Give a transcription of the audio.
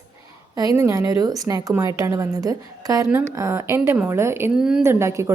ഇന്ന് ഞാനൊരു സ്നാക്കുമായിട്ടാണ് വന്നത്. കാരണം എന്റെ മോള് എന്തുണ്ടാക്കി.